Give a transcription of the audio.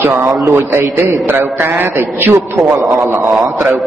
ចោរលួចអីទេ ត្រូវការតែជួបធម៌ល្អល្អ ត្រូវ។